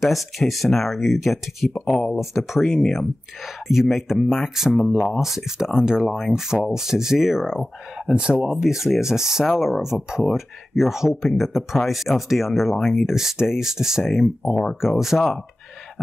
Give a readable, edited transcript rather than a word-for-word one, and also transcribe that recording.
Best case scenario, you get to keep all of the premium. You make the maximum loss if the underlying falls to zero. And so obviously as a seller of a put, you're hoping that the price of the underlying either stays the same or goes up.